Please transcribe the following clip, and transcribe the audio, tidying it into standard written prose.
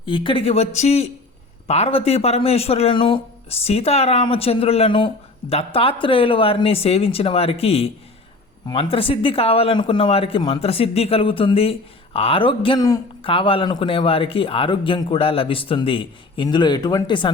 ఇక్కడికి వచ్చి పార్వతీ పరమేశ్వరులను, సీతారామచంద్రులను, దత్తాత్రేయుల వారిని సేవించిన వారికి మంత్రసిద్ధి కావాలనుకున్న వారికి మంత్రసిద్ధి కలుగుతుంది. ఆరోగ్యం కావాలనుకునే వారికి ఆరోగ్యం కూడా లభిస్తుంది. ఇందులో ఎటువంటి